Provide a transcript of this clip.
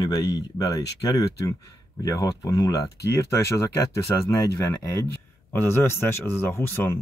Így bele is kerültünk, ugye 6.0-át kiírta, és az a 241, az az összes, azaz a 20.